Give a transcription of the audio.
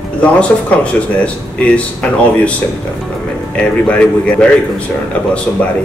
Loss of consciousness is an obvious symptom. I mean, everybody will get very concerned about somebody.